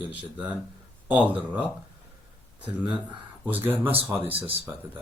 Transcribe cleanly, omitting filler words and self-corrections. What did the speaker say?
Kelishidan oldinroq tilni o'zgarmas hodisa sifatida.